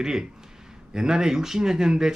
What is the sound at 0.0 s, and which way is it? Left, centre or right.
Speech, centre.